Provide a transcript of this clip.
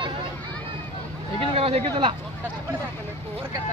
ఎక్కించలా.